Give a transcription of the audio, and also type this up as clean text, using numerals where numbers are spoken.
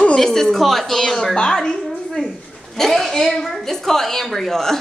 This is called Amber. Body. Let me see. Hey, Amber. This called Amber, you all.